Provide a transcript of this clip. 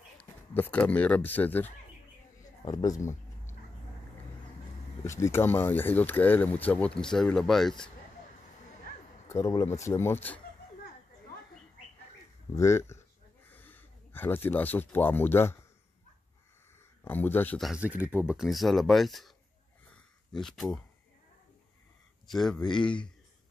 דווקא מהירה בסדר, הרבה זמן. יש לי כמה יחידות כאלה מוצבות מסביב לבית, קרוב למצלמות, והחלטתי לעשות פה עמודה, עמודה שתחזיק לי פה בכניסה לבית. יש פה זה, והיא.